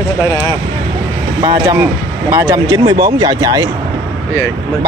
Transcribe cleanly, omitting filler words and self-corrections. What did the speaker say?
Đây nè. 394 giờ chạy. Cái gì?